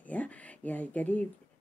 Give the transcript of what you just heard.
Ya. Ya, jadi.